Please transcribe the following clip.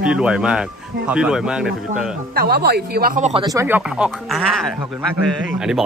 พี่รวยมาก พี่รวยมากในทวิตเตอร์ แต่ว่าบอกอีกทีว่าเขาบอกเขาจะช่วยพี่ออฟออกครึ่ง ขอบคุณมากเลย อันนี้บอก